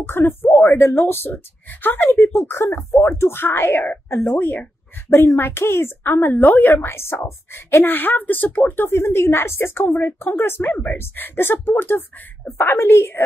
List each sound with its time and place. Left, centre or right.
0.0 s a woman's voice: left
5.1 s a woman's voice: left
7.8 s a woman's voice: left